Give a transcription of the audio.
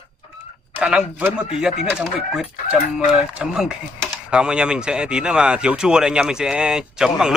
Khả năng vớt một tí ra tí nữa xong phải quyết chấm bằng cái. Không, anh em mình sẽ tí nữa mà thiếu chua đây anh em mình sẽ chấm bằng.